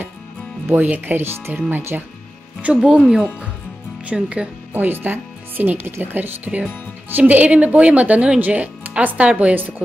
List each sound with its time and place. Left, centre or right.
0.7 s speech: right
1.2 s speech: right
2.6 s a woman's voice: right
4.0 s speech: right
4.8 s a woman's voice: right